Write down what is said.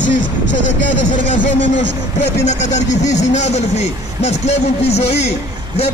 Σε δεκάδες εργαζόμενους πρέπει να καταργηθεί, συνάδελφοι. Μας κλέβουν τη ζωή. Δεν